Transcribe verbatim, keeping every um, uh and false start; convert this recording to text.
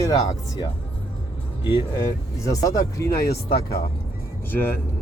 Reakcja. I, e, i zasada Klina jest taka, że